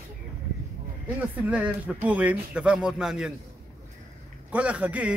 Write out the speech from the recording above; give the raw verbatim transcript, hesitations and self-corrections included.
אם נשים לב, יש בפורים דבר מאוד מעניין. כל החגים.